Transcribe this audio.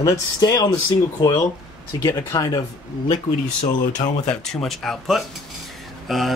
And let's stay on the single coil to get a kind of liquidy solo tone without too much output.